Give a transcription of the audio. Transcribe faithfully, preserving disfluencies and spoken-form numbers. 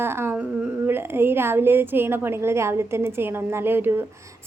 ഈ രാവിലെ ചെയ്യണ പണികൾ രാവിലെ തന്നെ ചെയ്യണം, എന്നാലേ ഒരു.